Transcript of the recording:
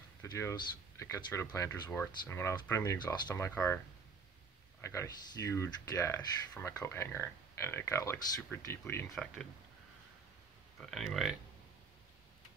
Videos. It gets rid of plantar's warts, and when I was putting the exhaust on my car, I got a huge gash from a coat hanger, and it got like super deeply infected. But anyway,